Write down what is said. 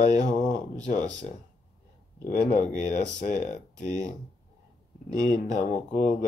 Byose. Rubeni abwira se ati: "Nintamukura.